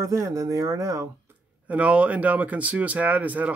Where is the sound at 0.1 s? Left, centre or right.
Right.